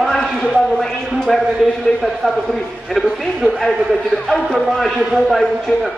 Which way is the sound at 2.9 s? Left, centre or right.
Centre.